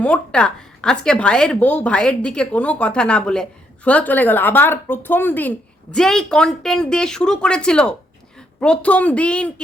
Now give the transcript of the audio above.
মোড়টা আজকে ভাইয়ের বউ ভাইয়ের দিকে কোনো কথা না বলে সোজা চলে গেল। আবার প্রথম দিন যেই কন্টেন্ট দিয়ে শুরু করেছিল, প্রথম দিন।